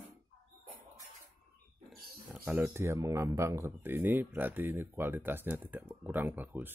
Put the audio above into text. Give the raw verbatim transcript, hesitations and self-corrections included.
Nah, kalau dia mengambang seperti ini, berarti ini kualitasnya tidak kurang bagus.